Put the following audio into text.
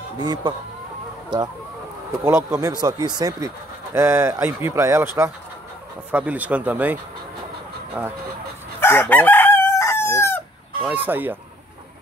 Limpa, tá? Eu coloco também, pessoal, aqui sempre aipim pra elas, tá? Pra ficar beliscando também. Ah, aqui é bom. Beleza? Então é isso aí, ó.